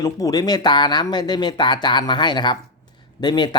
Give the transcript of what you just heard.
หลวงปู่ได้เมตตานะไม่ได้เมตตาจานมาให้นะครับ ได้เมตตา